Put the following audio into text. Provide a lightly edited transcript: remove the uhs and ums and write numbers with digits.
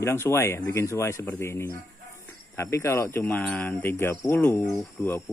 Bilang suai ya, bikin suai seperti ini. Tapi kalau cuma 30, 20,